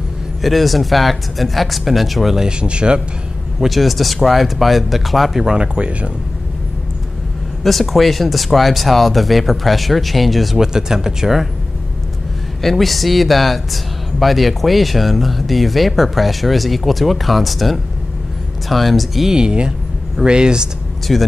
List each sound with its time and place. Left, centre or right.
0.4 s speech: centre
2.4 s speech: centre
3.5 s speech: centre
5.4 s speech: centre
7.6 s speech: centre
10.6 s speech: centre
12.6 s speech: centre
19.3 s speech: centre
21.1 s speech: centre